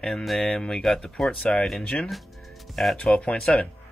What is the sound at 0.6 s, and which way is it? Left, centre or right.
Speech, centre.